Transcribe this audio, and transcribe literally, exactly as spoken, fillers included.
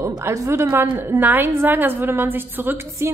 Als würde man Nein sagen, als würde man sich zurückziehen.